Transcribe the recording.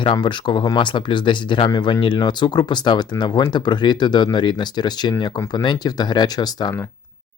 Грам вершкового масла плюс 10 грамів ванільного цукру поставити на вогонь та прогріти до однорідності, розчинення компонентів та гарячого стану.